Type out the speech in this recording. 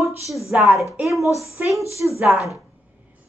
Emotizar, emocentizar.